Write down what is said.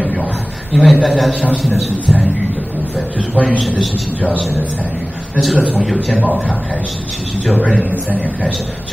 有用，因为大家相信的是参与的部分，就是关于谁的事情就要谁的参与。那这个从有健保卡开始，其实就2003年开始。